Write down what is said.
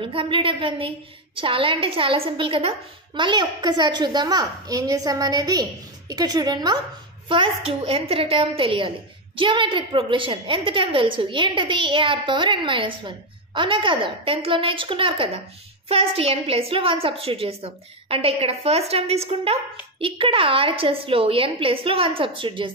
Complete అయిపోయింది. చాలా అంటే చాలా సింపుల్ కదా. మళ్ళీ ఒక్కసారి చూద్దామా ఏం చేసామనేది. ఇక్కడ చూడండి మా, first nth term తెలియాలి. జియోమెట్రిక్ ప్రోగ్రెషన్ ఎంత టర్మ్ తెలుసు, ఏంటది? AR power n minus 1, అవునా కదా? 10thలో నేర్చుకున్నారు కదా. ఫస్ట్ ఎన్ ప్లేస్లో 1 సబ్స్టిట్యూట్ చేస్తాం. అంటే ఇక్కడ ఫస్ట్ టర్మ్ తీసుకుంటాం, ఇక్కడ ఆర్హెచ్ఎస్లో ఎన్ ప్లేస్లో 1 సబ్స్టిట్యూట్ చేస్తాం.